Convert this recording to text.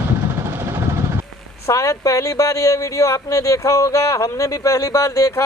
शायद पहली बार ये वीडियो आपने देखा होगा, हमने भी पहली बार देखा।